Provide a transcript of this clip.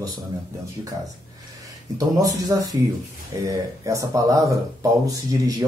Relacionamento dentro de casa. Então, o nosso desafio é essa palavra, Paulo se dirigia.